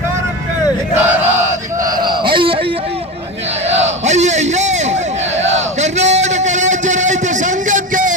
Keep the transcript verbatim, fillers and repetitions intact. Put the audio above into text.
ಅಯ್ಯಯ್ಯೋ, ಕರ್ನಾಟಕ ರಾಜ್ಯ ರೈತ ಸಂಘಕ್ಕೆ.